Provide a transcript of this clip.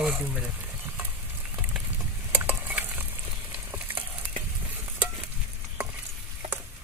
ডিম বাজাতে।